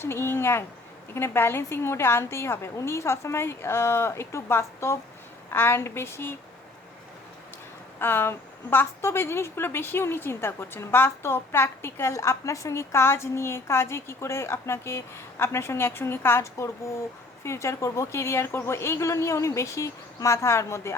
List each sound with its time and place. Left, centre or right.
0.0 s a woman's voice: left
7.9 s a woman's voice: left